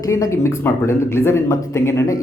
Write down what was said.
ಕ್ಲೀನಾಗಿ ಮಿಕ್ಸ್ ಮಾಡ್ಕೊಳ್ಳಿ. ಅಂದರೆ ಗ್ಲಿಸರಿನ್ ಮತ್ತು ತೆಂಗಿನೆಣ್ಣೆ.